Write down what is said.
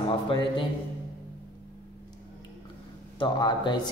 Of कर देते हैं। तो आप गाइस।